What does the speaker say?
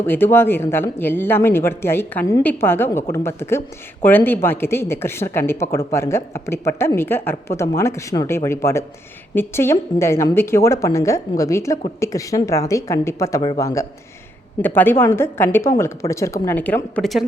எதுவாக இருந்தாலும் எல்லாமே நிவர்த்தியாகி கண்டிப்பாக உங்கள் குடும்பத்துக்கு குழந்தை பாக்கியத்தை இந்த கிருஷ்ணர் கண்டிப்பாக கொடுப்பாருங்க. அப்படிப்பட்ட மிக அற்புதமான கிருஷ்ணனுடைய வழிபாடு நிச்சயம் இந்த நம்பிக்கையோடு பண்ணுங்கள். உங்கள் வீட்டில் குட்டி கிருஷ்ணன் ராதை கண்டிப்பாக தவழ்வாங்க. இந்த பதிவானது கண்டிப்பாக உங்களுக்கு பிடிச்சிருக்கும்னு நினைக்கிறோம். பிடிச்சிருந்த